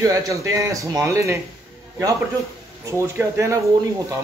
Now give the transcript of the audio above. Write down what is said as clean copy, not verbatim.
जो है चलते हैं सामान लेने। यहाँ पर जो सोच के आते हैं ना वो नहीं होता।